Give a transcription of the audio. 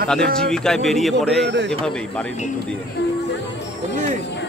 তাদের জীবিকায় বেরিয়ে পড়ে এভাবেই বাড়ির মধ্য দিয়ে।